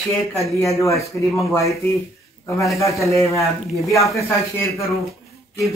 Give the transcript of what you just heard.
Share कर लिया जो आइसक्रीम मंगवाई थी, तो मैंने कहा चले मैं ये भी आपके साथ शेयर करूं कि।